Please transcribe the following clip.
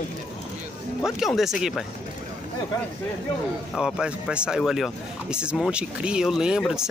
Quanto que é um desse aqui, pai? Ah, o rapaz saiu ali, ó. Esses Monte Cri, eu lembro disso.